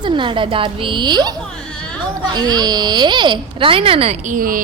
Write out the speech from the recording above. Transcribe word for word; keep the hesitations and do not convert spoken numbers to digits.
ఉన్నాడా దార్వి? ఏ రాయి నాన్న. ఏ.